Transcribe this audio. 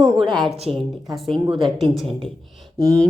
కూడా యాడ్ చేయండి, కాస్త ఇంగు దట్టించండి. ఈ.